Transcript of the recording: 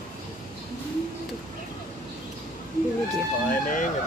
Tuh. Ini dia.